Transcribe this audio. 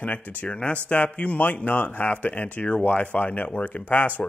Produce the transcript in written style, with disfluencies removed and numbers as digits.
Connected to your Nest app, you might not have to enter your Wi-Fi network and password.